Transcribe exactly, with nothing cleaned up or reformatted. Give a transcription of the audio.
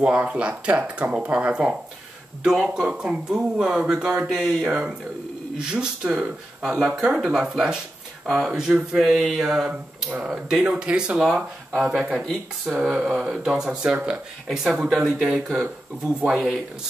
Voir la tête comme auparavant. Donc, comme vous regardez juste la queue de la flèche, je vais dénoter cela avec un X dans un cercle. Et ça vous donne l'idée que vous voyez.